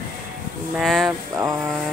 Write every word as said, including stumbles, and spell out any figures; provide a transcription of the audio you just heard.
मैं।